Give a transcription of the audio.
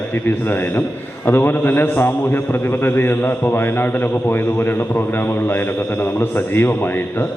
ആക്ടിവിറ്റീസിലായാലും അതുപോലെ തന്നെ സാമൂഹ്യ പ്രതിബദ്ധതയുള്ള ഇപ്പോൾ വയനാട്ടിലൊക്കെ പോയതുപോലെയുള്ള പ്രോഗ്രാമുകളിലായാലൊക്കെ തന്നെ നമ്മൾ സജീവമായിട്ട്.